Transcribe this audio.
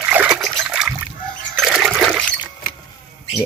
Ini